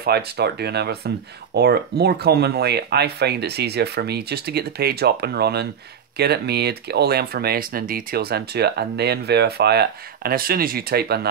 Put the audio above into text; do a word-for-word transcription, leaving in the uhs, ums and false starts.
Start doing everything. Or more commonly, I find it's easier for me just to get the page up and running, get it made, get all the information and details into it, and then verify it. And as soon as you type in that